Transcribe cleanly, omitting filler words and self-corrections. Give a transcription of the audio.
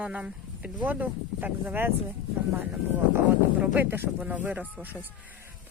Нам під воду так завезли, нормально було. А от обробити, щоб воно виросло щось.